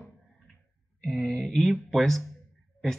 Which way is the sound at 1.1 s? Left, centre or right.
Left.